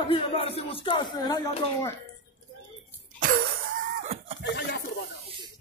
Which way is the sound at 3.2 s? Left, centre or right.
Right.